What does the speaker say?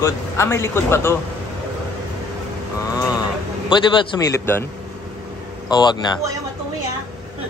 Likod. Ah, may likod pa to. Ah. Pwede ba sumilip doon? O wag na? Uy, matumi ah.